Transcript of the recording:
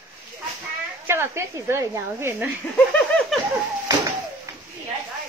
Chắc là tuyết chỉ rơi ở nhà Huyền thôi.